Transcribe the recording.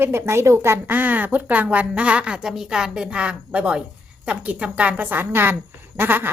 เป็นแบบไหนดูกันพุธกลางวันนะคะ อาจจะมีการเดินทางบ่อยๆทำกิจทำการประสานงานนะคะหา